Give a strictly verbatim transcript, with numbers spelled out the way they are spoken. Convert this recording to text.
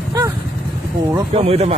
โอ้โห เครื่องมือสมัย